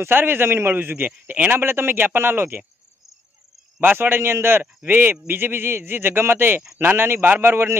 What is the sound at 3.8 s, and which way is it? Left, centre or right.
A man's voice, right.